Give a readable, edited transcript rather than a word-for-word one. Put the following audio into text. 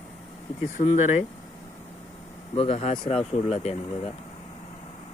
किती सुंदर आहे बघा. हा स्राव सोडला त्याने बघा.